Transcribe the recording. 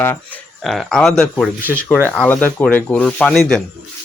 আলাদা করে, বিশেষ করে আলাদা করে গরুর পানি দেন।